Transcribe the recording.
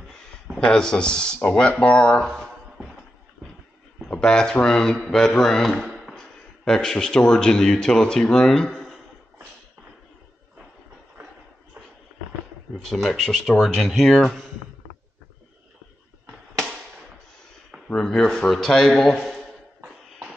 Has a wet bar, a bathroom, bedroom, extra storage in the utility room. We have some extra storage in here. Room here for a table.